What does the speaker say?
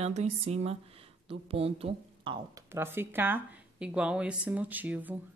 Em cima do ponto alto, pra ficar igual esse motivo.